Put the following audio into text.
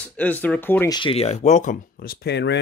Is the recording studio. Welcome. I'll just pan round.